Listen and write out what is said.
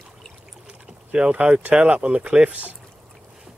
The old hotel up on the cliffs.